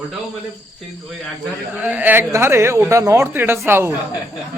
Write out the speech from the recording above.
ওটাও মানে ওই এক ধারে, ওটা নর্থ, এটা সাউথ।